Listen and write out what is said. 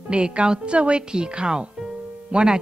来到做伙提口，我若。